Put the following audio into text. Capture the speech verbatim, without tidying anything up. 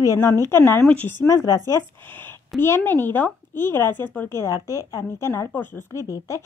Viendo a mi canal, muchísimas gracias. Bienvenido y gracias por quedarte a mi canal, por suscribirte.